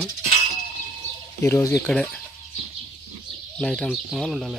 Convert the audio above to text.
ఈరోజు ఇక్కడే నైట్ అంతా ఉండాలి.